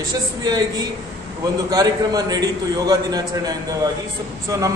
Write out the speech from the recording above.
ಯಶಸ್ವಿಯಾಗಿ ಒಂದು ಕಾರ್ಯಕ್ರಮ ನಡೀತು ಯೋಗ ದಿನಾಚರಣೆ ಅಂಗವಾಗಿ. ಸೊ ನಮ್ಮ.